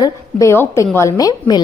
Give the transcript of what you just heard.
बे of Bengal में मिल।